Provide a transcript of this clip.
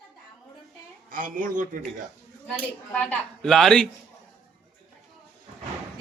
మూడు కొట్టుండి ఇక. మళ్ళీ పాట. లారీ.